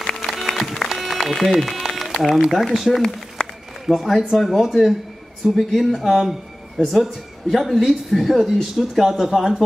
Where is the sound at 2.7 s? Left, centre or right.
Centre.